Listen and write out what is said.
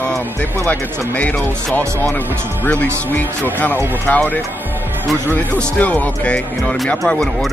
They put like a tomato sauce on it, which is really sweet, so it kind of overpowered it. It was still okay, you know what I mean? I probably wouldn't order.